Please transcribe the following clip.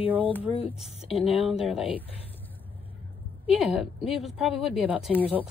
Year-old roots, and now they're like, yeah, it probably would be about 10 years old.